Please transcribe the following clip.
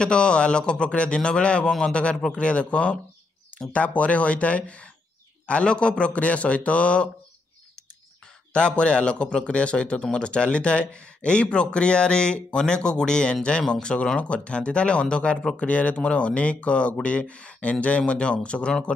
ମୁଖ୍ୟତଃ ଆଲୋକ ପ୍ରକ୍ରିୟା ଦିନବେଳା ଏବଂ ଅନ୍ଧକାର ପ୍ରକ୍ରିୟା ଦେଖ ତାପରେ ହୋଇଥାଏ। ଆଲୋକ ପ୍ରକ୍ରିୟା ସହିତ ତାପରେ ଆଲୋକ ପ୍ରକ୍ରିୟା ସହିତ ତୁମର ଚାଲିଥାଏ। ଏହି ପ୍ରକ୍ରିୟାରେ ଅନେକ ଗୁଡ଼ିଏ ଏନଜାଇମ୍ ଅଂଶଗ୍ରହଣ କରିଥାନ୍ତି। ତାହେଲେ ଅନ୍ଧକାର ପ୍ରକ୍ରିୟାରେ ତୁମର ଅନେକ ଗୁଡ଼ିଏ ଏନଜାଇମ୍ ମଧ୍ୟ ଅଂଶଗ୍ରହଣ।